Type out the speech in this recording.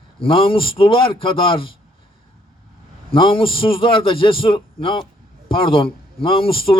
Namuslular kadar namussuzlar da cesur, pardon, namuslular.